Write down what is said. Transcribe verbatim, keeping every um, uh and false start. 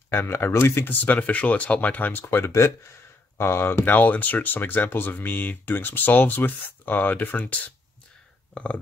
And I really think this is beneficial. It's helped my times quite a bit. Uh, now I'll insert some examples of me doing some solves with uh, different uh,